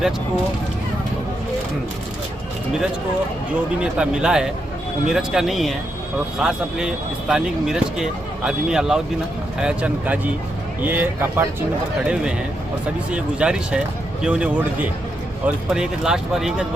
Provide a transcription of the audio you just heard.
मिरज को जो भी नेता मिला है वो मिरज का नहीं है और ख़ास अपने स्थानिक मिरज के आदमी अलाउद्दीन हयाचंद काजी ये कपाट चिन्ह पर खड़े हुए हैं और सभी से ये गुजारिश है कि उन्हें वोट दे। और इस पर एक लास्ट बार एक।